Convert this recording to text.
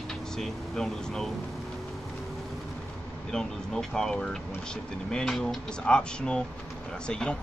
See, it don't lose no power when shifting the manual. It's optional. Like I said, you don't